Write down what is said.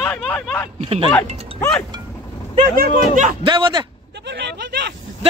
दे वो दे।